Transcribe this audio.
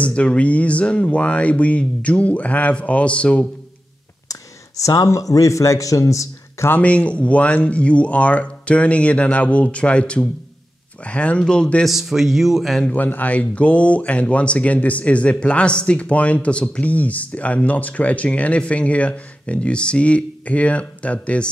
The reason why we do have also some reflections coming when you are turning it, and I will try to handle this for you. And when I go, and once again, this is a plastic pointer, so please, I'm not scratching anything here. And you see here that this